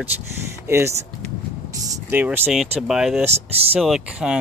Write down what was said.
Is they were saying to buy this silicone.